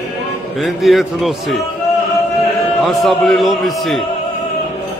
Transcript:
ბენდი ეთნოსი, ანსამბლი ლომისი.